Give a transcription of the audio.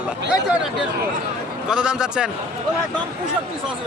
কত দাম চাচ্ছেন? দাম 65।